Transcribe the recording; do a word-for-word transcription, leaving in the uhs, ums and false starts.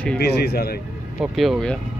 Busy सारा ही। Okay हो गया।